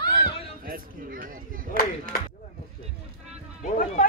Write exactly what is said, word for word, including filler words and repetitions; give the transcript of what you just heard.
Hezký. Dobrý, dělem prostě. Pojď, pojď.